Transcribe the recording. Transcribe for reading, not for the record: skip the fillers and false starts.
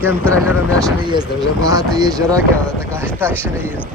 Таким трейлером я ще не їздив, вже багато їжджу років, але так ще не їздив.